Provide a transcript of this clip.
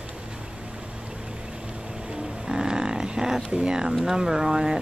I had the number on it.